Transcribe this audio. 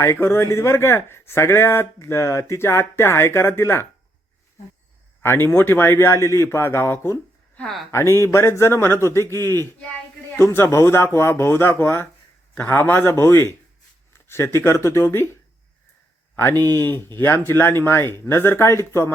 हाय करू राहिली ती बरं का सगळ्यात तिच्या आत्या हाय करा तिला. आणि मोठी माई बी आलेली पा गावाकून. आणि बरेच जण म्हणत होते की तुमचा भाऊ दाखवा, भाऊ दाखवा. तर हा माझा भाऊ आहे, शेती करतो तो बी. आणि ही आमची लहानी माय. नजर काढली का?